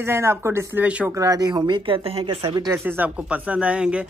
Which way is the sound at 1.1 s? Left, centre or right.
Right.